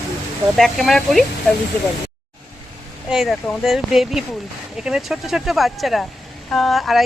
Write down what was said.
Back camera করি, তাহলে বুঝতে পারবো। এই দেখো আমাদের বেবি পুল, এখানে ছোট্ট ছোট্ট বাচ্চারা 2.5।